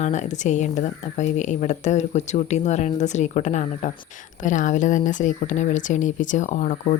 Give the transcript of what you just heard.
ഇത് ചെയ്യേണ്ടത്. അപ്പോൾ ഇവിടുത്തെ ഒരു കൊച്ചുകുട്ടി എന്ന് പറയുന്നത് ശ്രീകുട്ടനാണ് കേട്ടോ. അപ്പോൾ രാവിലെ തന്നെ ശ്രീകുട്ടനെ വിളിച്ചെണീപ്പിച്ച് ഓണക്കോടി.